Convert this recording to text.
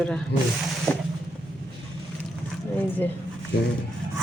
এই যে।